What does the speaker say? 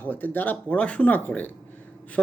হয়। তো যারা পড়াশোনা করে।